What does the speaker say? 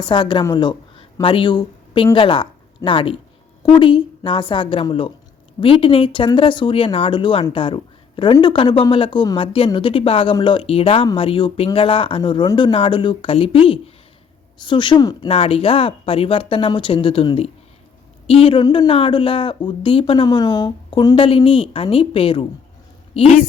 నాసాగ్రములో మరియు పింగళ నాడి కుడి నాసాగ్రములో. వీటిని చంద్ర సూర్య నాడులు అంటారు. రెండు కనుబొమ్మలకు మధ్య నుదుటి భాగంలో ఇడ మరియు పింగళ అను రెండు నాడులు కలిపి సుషుమ్ నాడిగా పరివర్తనము చెందుతుంది. ఈ రెండు నాడుల ఉద్దీపనమును కుండలిని అని పేరు. ఈ